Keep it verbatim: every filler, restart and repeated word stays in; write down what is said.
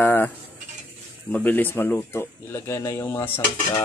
Mabilis maluto. Ilagay na yung mga sangkap.